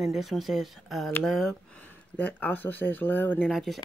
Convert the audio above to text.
And this one says love. That also says love. And then I just